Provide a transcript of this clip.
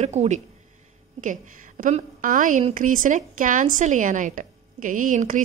കൂടി. ഓക്കെ, അപ്പം ആ ഇൻക്രീസിനെ ക്യാൻസൽ ചെയ്യാനായിട്ട്, ഓക്കെ, ഈ ഇൻക്രീസ്.